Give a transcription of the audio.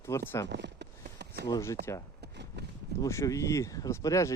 Творцем свого життя. Тому що в її розпорядженні.